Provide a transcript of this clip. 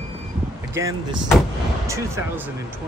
Again, this is 2020.